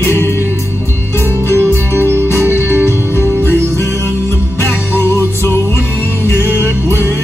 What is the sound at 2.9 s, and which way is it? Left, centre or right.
Music, left.